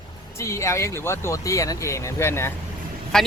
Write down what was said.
GLX หรือว่าตัวเตี้ยนั่นเองนะเพื่อนนะ